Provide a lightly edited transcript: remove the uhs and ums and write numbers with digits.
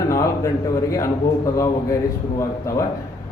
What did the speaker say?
4 ಗಂಟೆವರೆಗೆ ಅನುಭವ ಪದ ವಗೇರೆ ಶುರುವಾಗ್ತವೆ.